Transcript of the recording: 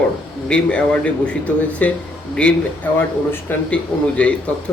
Green অ্যাওয়ার্ডে ভূষিত হয়েছে। Green award অনুষ্ঠানটি অনুযায়ী তথ্য।